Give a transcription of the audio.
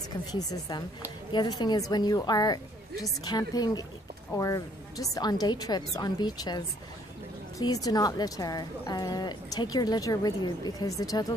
Confuses them. The other thing is when you are just camping or just on day trips on beaches, please do not litter. Take your litter with you because the turtles